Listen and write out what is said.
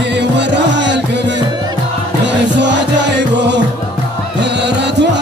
ይወራል ክብር እርሱ አጃይቦ ምሕረቱ።